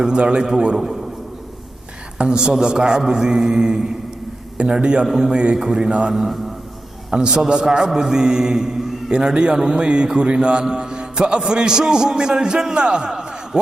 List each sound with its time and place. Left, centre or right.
0.0 s a man's voice: right
2.1 s a woman's voice: right